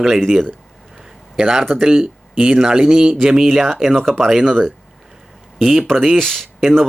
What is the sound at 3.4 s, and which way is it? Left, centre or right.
Speech, centre.